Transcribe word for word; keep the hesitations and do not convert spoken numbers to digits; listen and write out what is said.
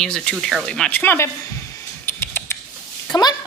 Use it too terribly much. Come on, babe. Come on.